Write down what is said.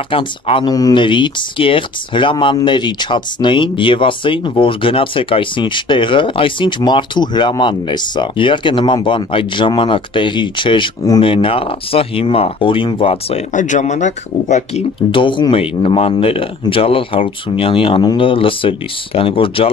Մարդկանց անուններից կեղծ հրամաններ իջացնեին եւ ասեին, որ գնացեք այսինչ տեղը, այսինչ մարդու հրամանն է սա։ Իհարկե նման բան այդ ժամանակ տեղի չէր ունենա, սա հիմա հորինված է։ Այդ ժամանակ ուղղակի դողում էին նմանները Ջալալ Հարությունյանի անունը լսելիս, քանի որ Ջալալ